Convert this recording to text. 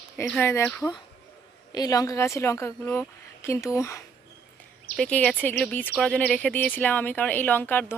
এখানে দেখো এই লঙ্কা গাছে লঙ্কাগুলো কিন্তু পেকে গেছে, এগুলো বীজ করার জন্য রেখে দিয়েছিলাম আমি, কারণ এই লঙ্কার।